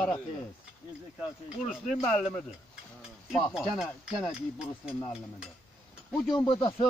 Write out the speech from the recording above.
Karatist. Bruce Lee müəllimidir. Bax, gənə deyir Bruce Lee müəllimidir. Bu gün burada.